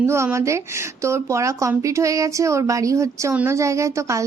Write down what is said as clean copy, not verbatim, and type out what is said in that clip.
আমাদের, তো ওর পড়া কমপ্লিট হয়ে গেছে, ওর বাড়ি হচ্ছে অন্য জায়গায়, তো কাল।